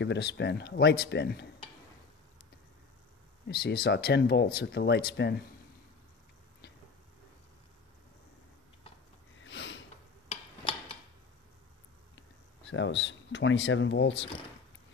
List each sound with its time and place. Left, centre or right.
0.0 s speech: left
3.4 s speech: left
9.4 s a sound: left
12.2 s speech: left